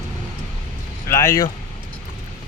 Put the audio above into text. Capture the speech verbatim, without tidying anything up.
หลายอยู่